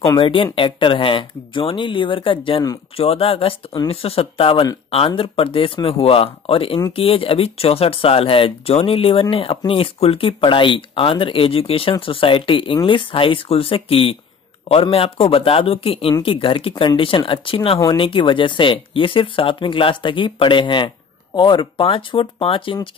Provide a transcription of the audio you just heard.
Comedian actor हैं। Johnny liver का जन्म 14 अगस्त 1957 आंध्र प्रदेश में हुआ और इनकी एज अभी 64 साल है। जॉनी लीवर ने अपनी स्कूल की पढ़ाई Andhra education society English high school से की। और मैं आपको बता दूं कि इनकी घर की कंडीशन अच्छी ना होने की वजह से ये सिर्फ 7वीं क्लास तक ही पढ़े हैं और 5 फुट 5 इंच।